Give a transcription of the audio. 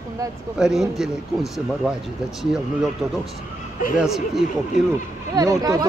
Părintele, cum să mă roage, dar ce el nu e ortodox? Vrea să fie copilul neortodox.